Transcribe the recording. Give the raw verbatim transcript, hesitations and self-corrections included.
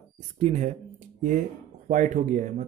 Screen है ये white हो गया है।